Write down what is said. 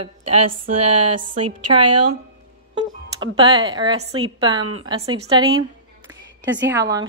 a sleep trial, or a sleep study to see how long